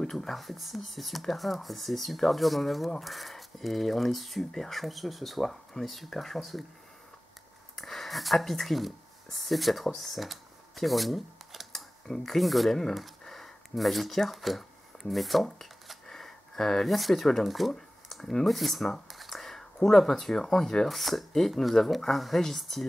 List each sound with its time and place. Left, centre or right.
0.0 s speech: centre
7.7 s speech: centre